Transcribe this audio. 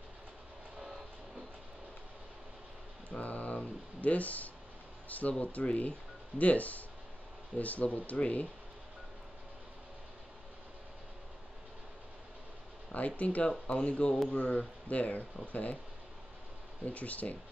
This is level 3. This is level 3. I think I want to go over there. Okay. Interesting.